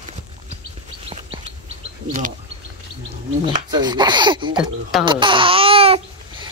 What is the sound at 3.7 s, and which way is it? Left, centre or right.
Speech, centre.